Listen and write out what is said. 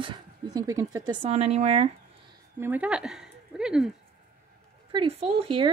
You think we can fit this on anywhere? I mean, we're getting pretty full here.